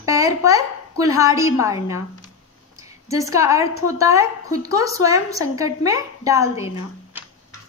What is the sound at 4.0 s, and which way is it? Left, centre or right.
A woman's voice, centre.